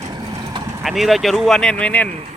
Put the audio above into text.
อันนี้เราจะรู้ว่าแน่นไม่แน่น